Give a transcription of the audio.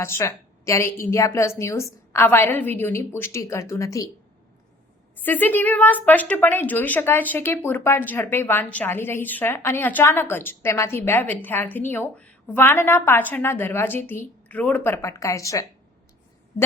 છે, ત્યારે India plus news આ વાયરલ વિડીયોની પુષ્ટિ કરતું નથી. સીસીટીવીમાં સ્પષ્ટપણે જોઈ શકાય છે કે પૂરપાટ ઝડપે વાન ચાલી રહી છે અને અચાનક જ તેમાંથી બે વિદ્યાર્થીનીઓ વાનના પાછળના દરવાજેથી રોડ પર પટકાય છે.